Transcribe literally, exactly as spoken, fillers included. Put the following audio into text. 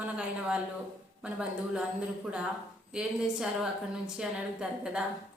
మనకైన వాళ్ళు, మన బంధువులు అందరూ కూడా ఏం తెచ్చారు అక్కడి నుంచి అని అడుగుతారు కదా.